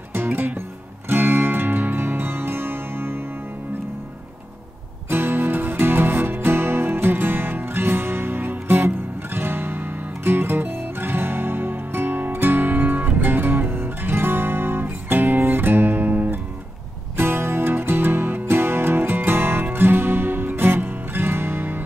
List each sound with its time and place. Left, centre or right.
0.1 s music: right
5.1 s music: right
17.2 s music: right